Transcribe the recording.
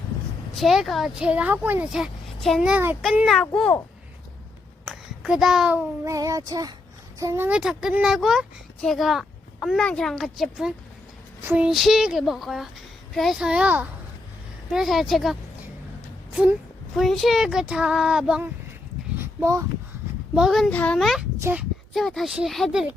제가 하고 있는 재능을 끝나고 그 다음에요. 제 재능을 다 끝내고 제가 엄마랑 저랑 같이 분식을 먹어요. 그래서 제가 분식을 다 먹은 다음에 제가 다시 해드릴게요.